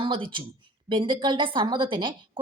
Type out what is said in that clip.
സമ്മതിച്ചു. ബന്ധുക്കളുടെ സമ്മതത്തിന്.